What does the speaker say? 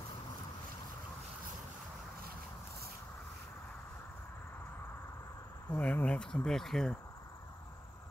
Boy, I'm gonna have to come back here.